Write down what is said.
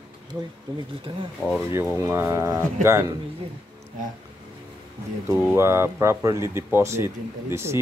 Hoy, tumigil ka na. Or yung gun to properly deposit the